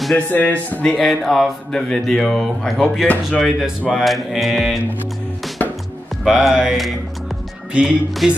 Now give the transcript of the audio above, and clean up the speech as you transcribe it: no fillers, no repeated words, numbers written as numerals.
This is the end of the video. I hope you enjoyed this one and bye. Peace.